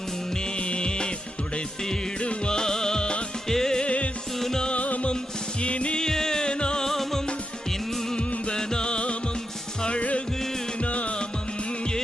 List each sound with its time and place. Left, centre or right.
0.6 s music: left
2.5 s music: left
3.8 s music: left
4.4 s music: centre
4.7 s music: left
6.0 s music: centre
6.5 s music: left
6.8 s music: centre
8.5 s music: left
10.8 s music: left